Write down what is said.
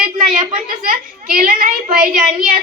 नाही. आपण तसं केलं नाही पाहिजे आणि.